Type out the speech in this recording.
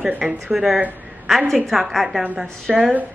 And Twitter and TikTok at Damn That's Chev.